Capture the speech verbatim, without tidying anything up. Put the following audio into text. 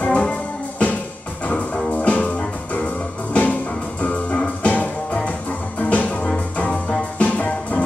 (no speech)